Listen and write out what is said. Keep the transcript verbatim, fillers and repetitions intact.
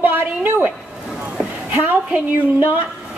Nobody knew it. How can you not